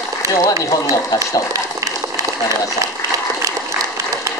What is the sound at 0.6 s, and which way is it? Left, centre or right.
Speech, left.